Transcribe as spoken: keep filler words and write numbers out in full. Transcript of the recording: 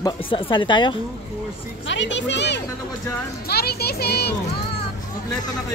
Ba, sa- sali tayo? two, four, six, eight. Maring Daisy! Kulang yung dalawa dyan. Maring Daisy! Dito. Kompleto na kayo.